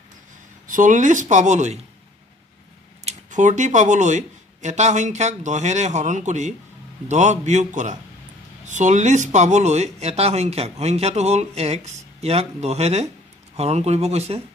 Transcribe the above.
40 পাবলৈ, 40 পাবলৈ এটা সংখ্যাক 10েৰে হৰণ কৰি 10 বিয়োগ কৰা। 40 পাবলৈ এটা সংখ্যাক, সংখ্যাটো হ'ল এক্স, ইয়াক 10েৰে হৰণ কৰিব কৈছে।